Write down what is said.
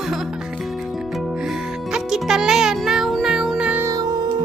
อัดกิตาแล่เน่าเน่าเน่า